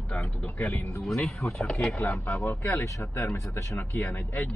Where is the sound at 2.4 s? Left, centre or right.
Left.